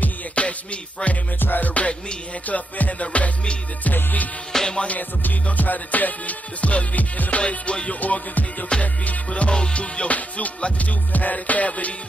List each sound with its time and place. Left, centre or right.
0.4 s music: left
1.4 s music: left
1.7 s music: left
4.5 s music: centre
4.9 s music: left
8.0 s music: left